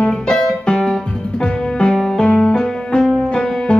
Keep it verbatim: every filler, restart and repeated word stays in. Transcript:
(no speech)